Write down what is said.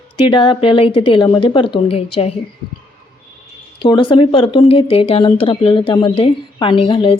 ती डाळ आपल्याला इथे तेलामध्ये परतून घ्यायची आहे. थोडंसं मी परतून घेते, त्यानंतर आपल्याला त्यामध्ये पाणी घालायचं.